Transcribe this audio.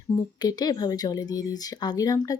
মুখ কেটে এভাবে জলে দিয়ে দিয়েছি। আগের আমটা।